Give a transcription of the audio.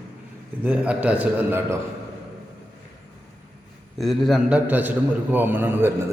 ഇത് അറ്റാച്ച്ഡ് അല്ല കേട്ടോ. ഇതിൽ രണ്ട് അറ്റാച്ച്ഡും ഒരു കോമൺ ആണ് വരുന്നത്.